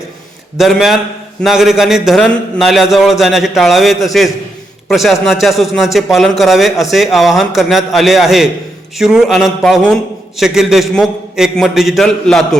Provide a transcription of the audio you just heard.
दरम्यान नागरिकांनी धरण नाल्याजवळ जाण्याचे टाळावे तसेच प्रशासनाच्या सूचनांचे पालन करावे असे आवाहन करण्यात आले आहे. शिरूर अनंतपाळहून शकील देशमुख, एकमत डिजिटल, लातूर.